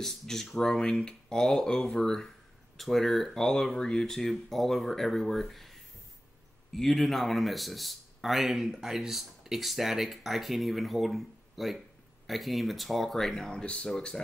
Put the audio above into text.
Just growing all over Twitter, all over YouTube, all over everywhere. You do not want to miss this. I just ecstatic. I can't even hold, like, I can't even talk right now. I'm just so ecstatic.